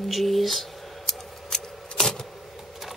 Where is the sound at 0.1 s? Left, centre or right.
Centre.